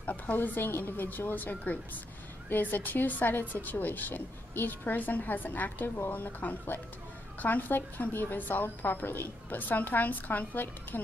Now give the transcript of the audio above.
Opposing individuals or groups. It is a two-sided situation. Each person has an active role in the conflict. Conflict can be resolved properly, but sometimes conflict can